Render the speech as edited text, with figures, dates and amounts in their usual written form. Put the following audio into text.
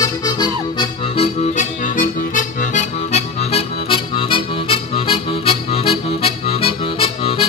(no speech)